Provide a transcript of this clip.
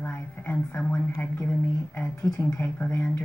Life, and someone had given me a teaching tape of Andrew.